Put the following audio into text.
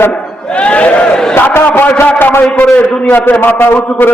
টাকা পয়সা কামাই করে দুনিয়াতে মাথা উঁচু করে।